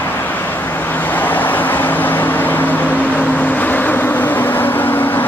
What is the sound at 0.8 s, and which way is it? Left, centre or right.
Vehicle, left.